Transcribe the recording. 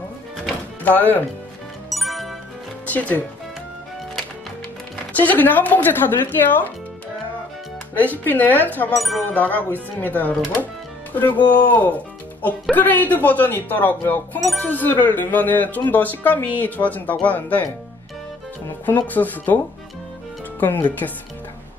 다음 치즈. 치즈 그냥 한 봉지 다 넣을게요. 레시피는 자막으로 나가고 있습니다, 여러분. 그리고 업그레이드 버전이 있더라고요. 콘옥수수를 넣으면은 좀 더 식감이 좋아진다고 하는데 저는 콘옥수수도 조금 넣겠습니다.